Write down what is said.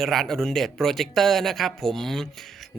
ร้านอดุลเดชโปรเจคเตอร์นะครับผม